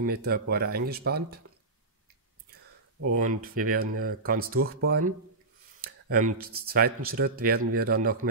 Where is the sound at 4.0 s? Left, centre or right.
Right.